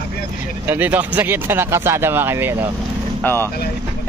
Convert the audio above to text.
Nandito ako sa gitna ng kalsada, mga kaibigan. Oh. Oh.